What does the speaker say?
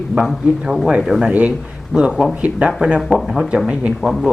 บังจิตเฮาไว้เต้านั้นเอง เมื่อความกึ๊ดดับไปแล้วปุ๊บ เฮาจะไม่หันความโลภ